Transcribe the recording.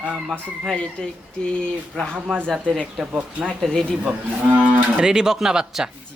মাসুদ ভাই, এটা একটি ব্রাহ্মা জাতের একটা বকনা, একটা রেডি বকনা। রেডি বকনা বাচ্চা।